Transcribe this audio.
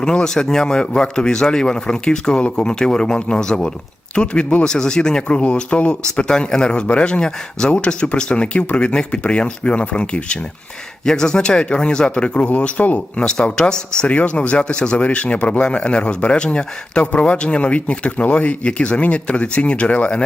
Розгорнулася днями в актовій залі Івано-Франківського локомотиворемонтного заводу. Тут відбулося засідання круглого столу з питань енергозбереження за участю представників провідних підприємств Івано-Франківщини. Як зазначають організатори круглого столу, настав час серйозно взятися за вирішення проблеми енергозбереження та впровадження новітніх технологій, які замінять традиційні джерела енергії.